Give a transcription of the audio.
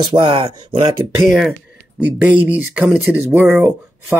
That's why when I compare we babies coming into this world,